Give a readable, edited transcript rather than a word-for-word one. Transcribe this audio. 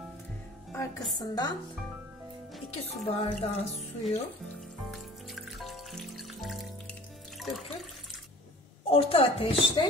Arkasından 2 su bardağı suyu döküp orta ateşte.